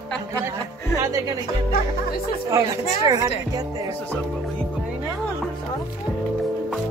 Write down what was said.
How are they going to get there? This is Oh, that's true. How do you get there? This is unbelievable. I know. Isn't this awesome?